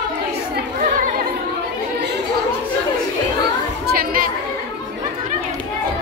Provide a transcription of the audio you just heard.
Çember.